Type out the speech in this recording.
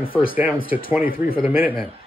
First downs to 23 for the Minutemen.